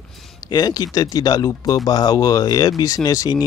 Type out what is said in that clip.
Ya, kita tidak lupa bahawa ya bisnes ini.